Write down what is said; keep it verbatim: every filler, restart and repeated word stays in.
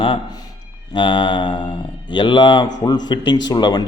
எல்லா full fittings உள்ள வண்டி.